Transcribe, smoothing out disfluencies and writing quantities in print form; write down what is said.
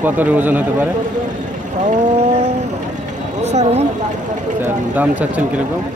কত ওজন হতে পারে? দাম চাচ্ছেন কীরকম?